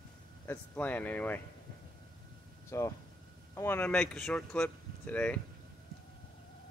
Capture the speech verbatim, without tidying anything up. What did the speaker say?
That's the plan anyway. So I want to make a short clip today.